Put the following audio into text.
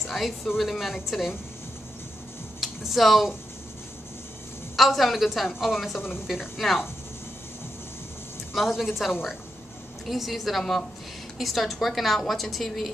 I feel really manic today. So I was having a good time all by myself on the computer. Now, my husband gets out of work. He sees that I'm up. He starts working out, watching TV.